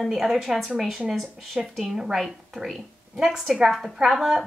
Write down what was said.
And the other transformation is shifting right 3. Next, to graph the parabola,